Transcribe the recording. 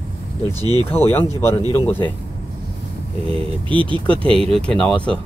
널찍하고 양지바른 이런 곳에 비 뒤끝에 이렇게 나와서.